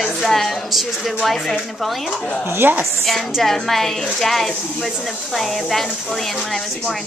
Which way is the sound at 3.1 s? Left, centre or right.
Centre.